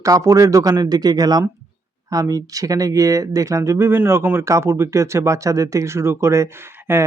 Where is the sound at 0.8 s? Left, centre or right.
Right.